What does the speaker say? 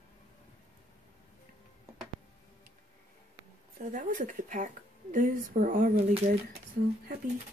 So that was a good pack. These were all really good, so happy.